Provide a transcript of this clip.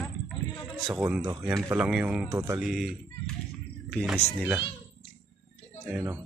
Sa condo. Yan pa lang yung totally finish nila. Ayan o.